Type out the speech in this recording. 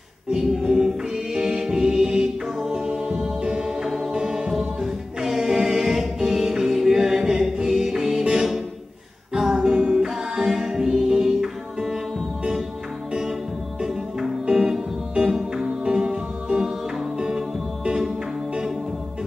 Infinito, de equilibrio en equilibrio, anda el niño.